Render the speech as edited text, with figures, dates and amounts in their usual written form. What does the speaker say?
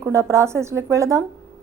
ప్రాసెస్లోకి వెళదాం.